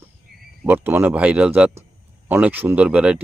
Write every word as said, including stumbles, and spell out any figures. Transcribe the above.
বর্তমানে ভাইরাল জাত, অনেক সুন্দর ভ্যারাইটি।